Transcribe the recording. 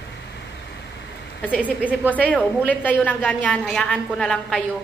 Kasi isip-isip ko sa iyo, umulit kayo ng ganyan, hayaan ko na lang kayo.